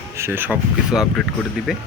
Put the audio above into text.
সে সব কিছু আপডেট করে দিবে।